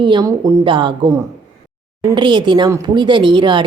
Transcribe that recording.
உண்டாகும். அன்றைய தினம் புனித நீராடி.